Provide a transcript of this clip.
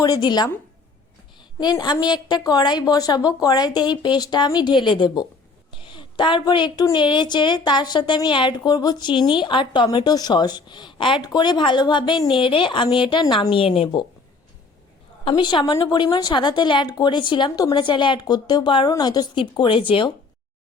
করে দিলাম। দেন আমি একটা কড়াই বসাবো, কড়াইতে এই পেস্টটা আমি ঢেলে দেব। তারপর একটু নেড়ে চেড়ে তার সাথে আমি অ্যাড করব চিনি আর tomato sauce. Add করে ভালোভাবে নেড়ে আমি এটা নামিয়ে নেব। আমি সামান্য পরিমাণ সাদা তেল অ্যাড করেছিলাম, তোমরা চাইলে অ্যাড করতেও পারো, নয়তো স্কিপ করে যেও।